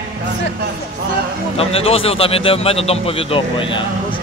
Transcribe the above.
Там не дозвіл, там іде методом повідомлення.